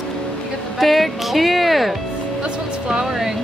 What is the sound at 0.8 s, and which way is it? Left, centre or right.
Speech, centre.